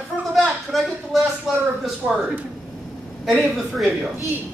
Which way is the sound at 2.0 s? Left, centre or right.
Right.